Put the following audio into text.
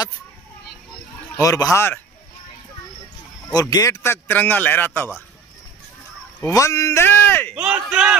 और बाहर और गेट तक तिरंगा लहराता हुआ। वंदे।